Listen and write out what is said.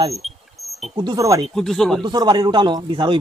কুদ্দুসর বাড়ি। কুদ্দুসর বাড়ি। কুদ্দুসর বাড়ির উঠানো বিচার অইবো।